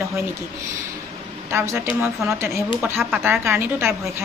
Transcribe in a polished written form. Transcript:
হয় নেকি? তাৰপিছতে মই ফোনত সেইবোৰ কথা পাতাৰ কাৰণেতো তাই ভয় খাই।